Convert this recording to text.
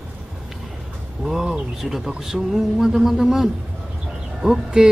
Wow, sudah bagus semua teman-teman. Oke.